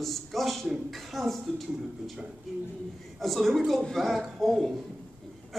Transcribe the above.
Discussion constituted the change. And so then we go back home.